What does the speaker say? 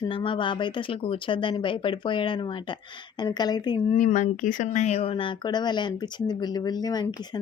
మా బాబు అయితే అసలు కూర్చోద్దని భయపడిపోయాడు అనమాట. వెనకాలైతే ఎన్ని మంకీస్ ఉన్నాయో, నాకు కూడా భలే అనిపించింది బుల్లి బుల్లి మంకీస్.